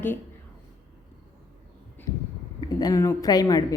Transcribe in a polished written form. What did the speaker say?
ಇದನ್ನು ಫ್ರೈ ಮಾಡಬೇಕು.